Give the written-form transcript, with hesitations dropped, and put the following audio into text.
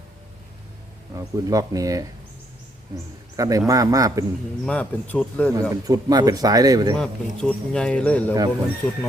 เอาปืนล็อกนี่ ก็ได้มาเป็น มาเป็นชุดเลย มาเป็นชุดมาเป็นสายเลยไปเลย มาเป็นชุดใหญ่เลยแล้ว ครับ บ่แม่นชุด